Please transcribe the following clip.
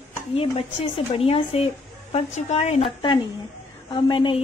ये अच्छे से बढ़िया से पक चुका है, लगता नहीं है। अब मैंने।